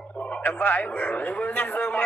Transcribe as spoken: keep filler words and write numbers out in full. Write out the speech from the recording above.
Nampak?